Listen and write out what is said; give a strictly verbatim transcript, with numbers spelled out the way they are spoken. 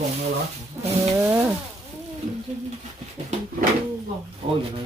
Ờ. Ôi.